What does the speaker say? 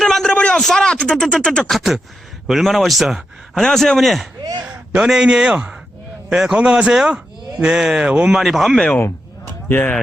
만들어버려. 쏴라. 쭉쭉쭉쭉쭉 카트. 얼마나 멋있어. 안녕하세요, 어머니. 연예인이에요. 예, 건강하세요? 예, 온만이 반매옴. 예.